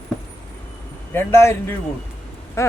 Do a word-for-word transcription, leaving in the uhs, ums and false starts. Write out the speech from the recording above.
രണ്ടായിരം രൂപ കൊടുക്കും.